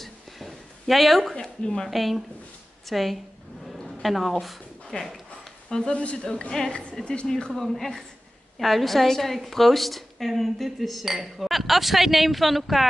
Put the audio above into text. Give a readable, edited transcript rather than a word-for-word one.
Jij ook? Ja, doe maar. 1, 2 en een half. Kijk, want dan is het ook echt. Het is nu gewoon echt. Ja, Uilenzeik. Proost. En dit is gewoon... We gaan afscheid nemen van elkaar.